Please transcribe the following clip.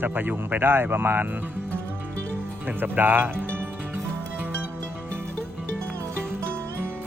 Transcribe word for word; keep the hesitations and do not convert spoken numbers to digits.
จะพยุงไปได้ประมาณ หนึ่งสัปดาห์